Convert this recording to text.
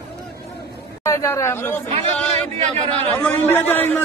जा रहा है हम लोग। हम लोग इंडिया जाएंगे।